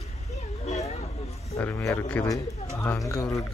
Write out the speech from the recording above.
அருமையாக இருக்குது. ஆனால் அங்கே ஒரு